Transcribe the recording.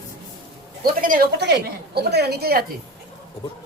কোথা থেকে নিয়ে? ওপর থেকে, ওপর থেকে নিচেই আছে। ওপর।